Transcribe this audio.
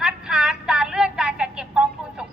คัดค้านการเลื่อนการจัดเก็บกองทุนสง